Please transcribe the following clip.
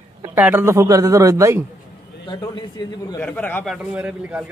Petrol तो full कर देते रोहित भाई। पेट्रोल नहीं, सीएनजी फुल घर पे रखा पेट्रोल मेरे भी निकाल के।